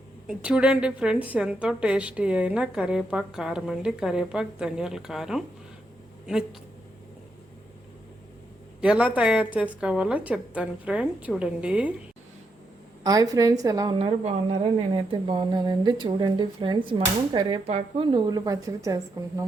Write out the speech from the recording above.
చూడండి ఫ్రెండ్స్, ఎంతో టేస్టీ అయిన కరివేపాకు కారం అండి. కరివేపాకు ధనియాల కారం ఎలా తయారు చేసుకోవాలో చెప్తాను ఫ్రెండ్స్, చూడండి. హాయ్ ఫ్రెండ్స్, ఎలా ఉన్నారు? బాగున్నారా? నేనైతే బాగున్నానండి. చూడండి ఫ్రెండ్స్, మనం కరివేపాకు నువ్వులు పచ్చడి చేసుకుంటున్నాం.